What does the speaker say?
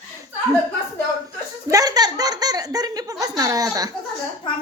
चालत नसल्यावर तशीच. धर धर धर धर धर, मी पण बसणार आहे आता. झालं.